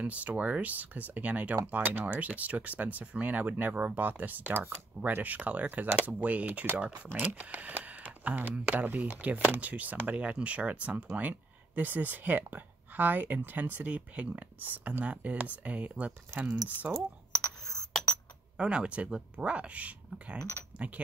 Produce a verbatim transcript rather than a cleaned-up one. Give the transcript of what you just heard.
In stores, because again, I don't buy NARS. It's too expensive for me, and I would never have bought this dark reddish color because that's way too dark for me. Um, that'll be given to somebody, I'm sure, at some point. This is Hip High Intensity Pigments, and that is a lip pencil. Oh no, it's a lip brush. Okay, I can't.